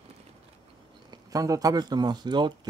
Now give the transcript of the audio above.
ちゃんと食べてますよって。